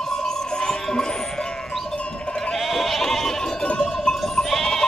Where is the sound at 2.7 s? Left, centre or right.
Centre.